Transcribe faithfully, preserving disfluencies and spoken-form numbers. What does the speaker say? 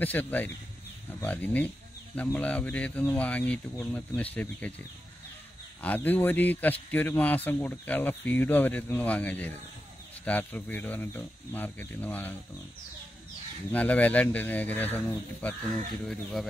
ചെറുതായിരിക്കും. അപ്പോൾ അതിന് നമ്മൾ അവരെ നിന്ന് വാങ്ങിയിട്ട് കൊടുന്നിട്ട് നിക്ഷേപിക്കുക ചെയ്തു. അത് ഒരു കഷ്ടി ഒരു മാസം കൊടുക്കാനുള്ള ഫീഡും അവരെ നിന്ന് വാങ്ങുക ചെയ്തത്. സ്റ്റാർട്ടർ ഫീഡ് പറഞ്ഞിട്ട് മാർക്കറ്റിൽ നിന്ന് വാങ്ങാൻ കിട്ടുന്നുണ്ട്. ഇത് നല്ല വില ഉണ്ട്, ഏകദേശം നൂറ്റി പത്ത് നൂറ്റി ഇരുപത് രൂപ.